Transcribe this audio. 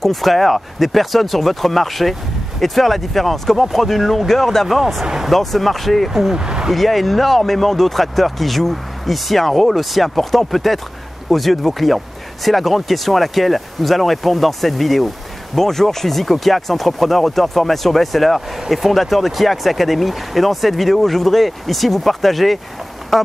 Confrères, des personnes sur votre marché et de faire la différence. Comment prendre une longueur d'avance dans ce marché où il y a énormément d'autres acteurs qui jouent ici un rôle aussi important peut-être aux yeux de vos clients? C'est la grande question à laquelle nous allons répondre dans cette vidéo. Bonjour, je suis Zico Kiaxx, entrepreneur, auteur de formation best-seller et fondateur de Kiax Academy. Et dans cette vidéo, je voudrais ici vous partager un